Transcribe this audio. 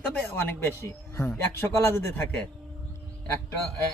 তবে অনেক বেশি। হ্যাঁ। 100 কলা যদি থাকে, একটা।